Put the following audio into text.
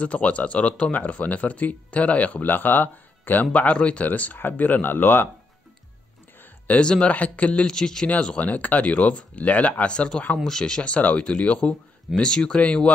ዝተቆጻጸረቶ መዕርፎ ነፈርቲ ተራእዩ ክብላ ኸኣ ከም በዓል ሮይተርስ ሓቢረን ኣለዋ። እዚ መራሒ ክልል ቺችንያ ዝኾነ ቃዲሮቭ ልዕሊ 15,000 ሰራዊቱ ልኢኹ ምስ ዩክሬን።